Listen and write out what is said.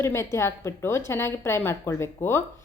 ಮೆಥಿ ಹಾಕಿಬಿಟ್ಟು ಚೆನ್ನಾಗಿ ಫ್ರೈ ಮಾಡ್ಕೊಳ್ಬೇಕು.